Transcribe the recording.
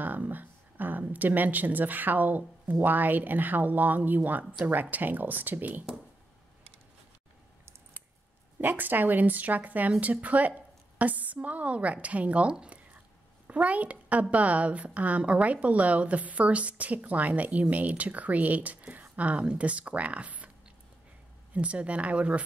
dimensions of how wide and how long you want the rectangles to be. Next, I would instruct them to put a small rectangle right above or right below the first tick line that you made to create this graph. And so then I would